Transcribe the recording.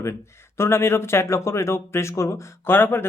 ধরুন আমি এর উপর চ্যাট লক করবো, এটাও প্রেস করবো, করার পর।